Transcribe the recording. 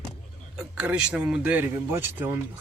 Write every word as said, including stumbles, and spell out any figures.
Коричневому дереві, бачите, он.